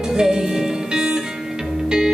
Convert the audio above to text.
Place.